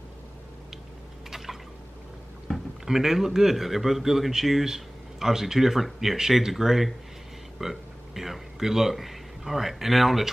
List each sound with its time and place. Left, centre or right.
1.3 s drip: centre
2.5 s a man's voice: centre